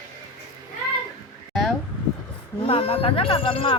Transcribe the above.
Mama ka na ka, mama.